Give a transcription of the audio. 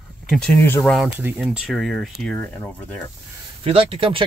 Continues around to the interior here and over there. If you'd like to come check